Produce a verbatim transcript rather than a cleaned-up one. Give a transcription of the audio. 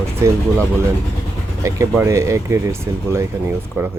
সেলগুলা বলেন, একেবারে এক গ্রেডের সেলগুলো এখানে ইউজ করা হয়েছে।